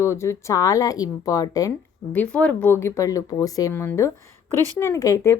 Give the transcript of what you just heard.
రోజు చాలా important. Before Bhogi పళ్ళు పోసే ముందు కృష్ణునికైతే.